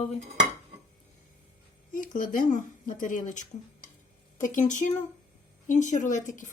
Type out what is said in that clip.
І кладемо на тарілочку. Таким чином інші рулетики.